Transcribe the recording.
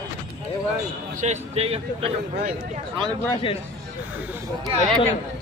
শেষ জায়গা, আমাদের ঘোরা শেষ।